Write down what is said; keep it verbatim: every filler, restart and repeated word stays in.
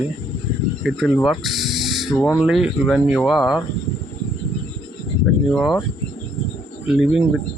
It will works only when you are when you are living with.